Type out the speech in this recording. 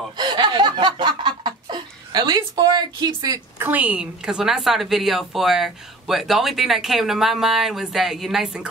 Hey. At least 4 keeps it clean. Because when I saw the video for, the only thing that came to my mind was that you're nice and